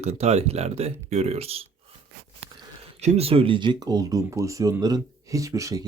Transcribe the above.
Yakın tarihlerde görüyoruz. Şimdi söyleyecek olduğum pozisyonların hiçbir şekilde